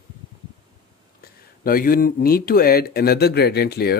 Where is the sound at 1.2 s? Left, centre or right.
Left.